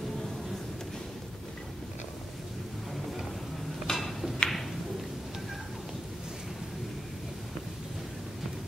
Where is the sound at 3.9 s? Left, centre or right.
Centre.